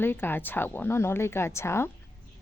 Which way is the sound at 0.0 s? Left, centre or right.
Left.